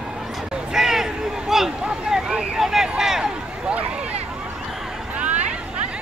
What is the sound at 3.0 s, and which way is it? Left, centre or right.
Run, centre.